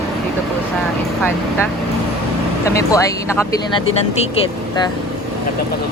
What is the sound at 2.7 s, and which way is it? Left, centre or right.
Speech, centre.